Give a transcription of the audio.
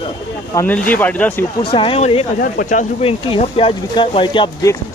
अनिल जी पाटीदार शिवपुर से आए हैं और 1050 रुपये इनकी यह प्याज बिका। क्वालिटी आप देख सकते।